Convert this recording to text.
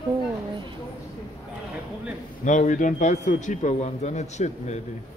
No, we don't buy so cheaper ones, then it's shit maybe.